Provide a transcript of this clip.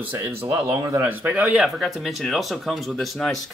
It was a lot longer than I expected. Oh yeah, I forgot to mention, it also comes with this nice